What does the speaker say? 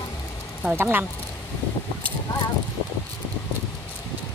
10.5.